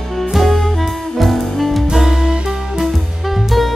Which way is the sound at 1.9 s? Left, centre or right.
Centre.